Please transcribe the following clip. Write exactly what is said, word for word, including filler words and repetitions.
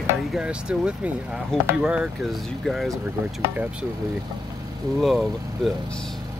Are you guys still with me? I hope you are, because you guys are going to absolutely love this.